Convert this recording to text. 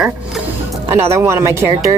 Another one of my characters.